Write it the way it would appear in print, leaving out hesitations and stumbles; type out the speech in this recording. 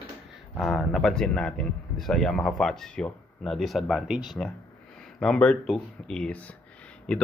Napansin natin sa Yamaha Fazzio na disadvantage niya. Number 2 is ito.